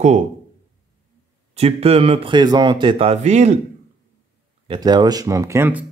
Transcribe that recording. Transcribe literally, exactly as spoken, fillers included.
Tu peux me présenter ta ville؟ قالت لها واش ممكن.